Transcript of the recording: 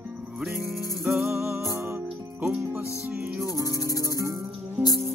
Brinda compasión y amor.